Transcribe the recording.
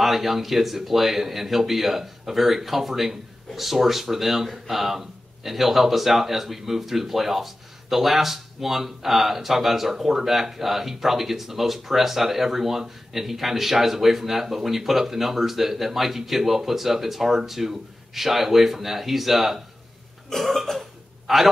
Lot of young kids that play, and he'll be a very comforting source for them, and he'll help us out as we move through the playoffs. The last one I talk about is our quarterback. He probably gets the most press out of everyone, and he kind of shies away from that. But when you put up the numbers that Mikey Kidwell puts up, it's hard to shy away from that. He's I don't.